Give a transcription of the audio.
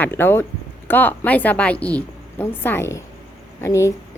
แล้วก็ไม่สบายอีกต้องใส่ อันนี้